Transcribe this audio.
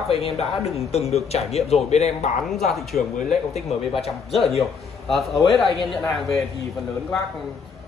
Anh em đã từng được trải nghiệm rồi. Bên em bán ra thị trường với LED Optic MB300 rất là nhiều. Và hầu hết là anh em nhận hàng về thì phần lớn các bác.